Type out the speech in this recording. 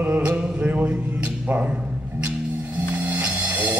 Lovely way to burn.